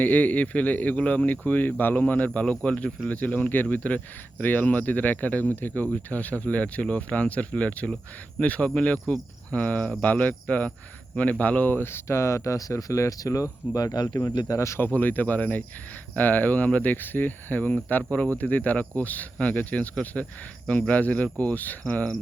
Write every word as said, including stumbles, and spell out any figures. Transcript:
এই এই ফেলে এগুলো মানে খুবই ভালো মানের, ভালো কোয়ালিটির প্লেয়ার ছিল। এমনকি এর ভিতরে রিয়াল মাদ্রিদের একাডেমি থেকে উঠে আসা প্লেয়ার ছিল, ফ্রান্সের প্লেয়ার ছিল, মানে সব মিলিয়ে খুব ভালো একটা মানে ভালো স্ট্যাটাসের প্লেয়ার ছিল। বাট আলটিমেটলি তারা সফল হইতে পারে নাই। এবং আমরা দেখছি এবং তার পরবর্তীতেই তারা কোচকে চেঞ্জ করছে এবং ব্রাজিলের কোচ।